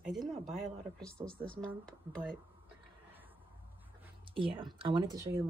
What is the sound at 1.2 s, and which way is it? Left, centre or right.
Speech, centre.